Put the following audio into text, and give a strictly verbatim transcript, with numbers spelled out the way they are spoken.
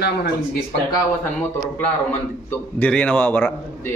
Naman ang pagkawat han motor, klaro man dito. Diri nawawara.